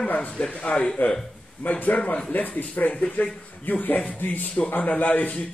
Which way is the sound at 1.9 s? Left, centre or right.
Left.